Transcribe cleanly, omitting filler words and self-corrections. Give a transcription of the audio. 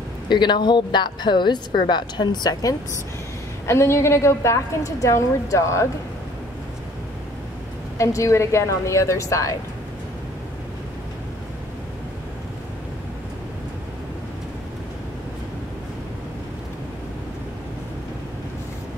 You're going to hold that pose for about 10 seconds, and then you're going to go back into downward dog and do it again on the other side.